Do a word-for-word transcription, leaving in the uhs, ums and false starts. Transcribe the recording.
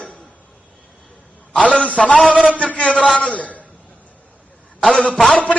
அல்லது சனாதனத்திற்கு எதிரானது அல்லது பார்ப்பனிய.